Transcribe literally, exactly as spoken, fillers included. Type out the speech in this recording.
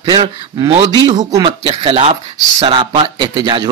फिर मोदी हुकूमत के खिलाफ सरापा एहतजाज।